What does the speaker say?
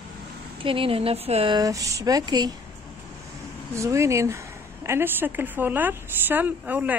كاينين هنا في الشباكي زوينين على الشكل فولار الشال اولا.